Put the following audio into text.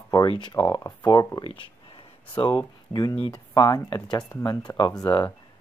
Bridge or a full bridge. So you need fine adjustment of the